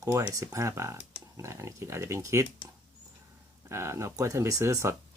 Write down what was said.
กล้วย 15 บาทนะอันนี้คิดอาจจะเป็นคิด หน่อกล้วยท่านไปซื้อสด